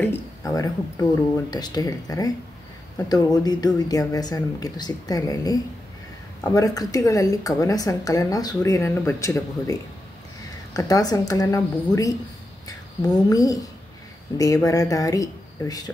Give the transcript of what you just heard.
ಅವರ ಹುಟ್ಟೂರು ಅಂತಷ್ಟೇ ಹೇಳ್ತಾರೆ. ಮತ್ತು ಅವರು ಓದಿದ್ದು ವಿದ್ಯಾಭ್ಯಾಸ ನಮಗಿದು ಸಿಗ್ತಾ ಇಲ್ಲ ಇಲ್ಲಿ. ಅವರ ಕೃತಿಗಳಲ್ಲಿ ಕವನ ಸಂಕಲನ ಸೂರ್ಯನನ್ನು ಬಚ್ಚಿಡಬಹುದೇ, ಕಥಾ ಸಂಕಲನ ಭೂಮಿ ದೇವರ ದಾರಿ ಇವಿಷ್ಟು.